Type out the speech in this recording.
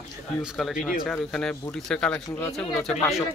Huge collection আছে। আর ওইখানে বুটিক্সের কালেকশনগুলো আছে, ওগুলো হচ্ছে 500।